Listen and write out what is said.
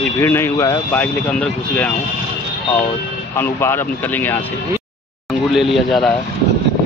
भीड़ नहीं हुआ है, बाइक लेकर अंदर घुस गया हूँ और हम लोग बाहर अब निकलेंगे यहाँ से। अंगूर ले लिया जा रहा है।